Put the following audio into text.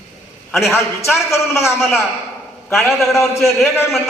आणि हा विचार करून मग आम्हाला काळ्या दगडावरचे रेग आहे म्हणणार.